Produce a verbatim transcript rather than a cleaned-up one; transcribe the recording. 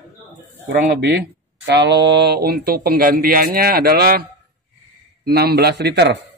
Kurang lebih. Kalau untuk penggantiannya adalah enam belas liter.